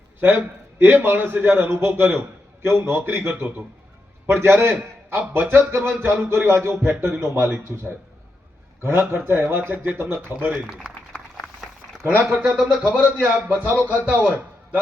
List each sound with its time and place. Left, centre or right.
0.2 s a man's voice: right
10.7 s a sound: centre
12.2 s speech: centre
12.5 s speech: centre
12.8 s a man's voice: centre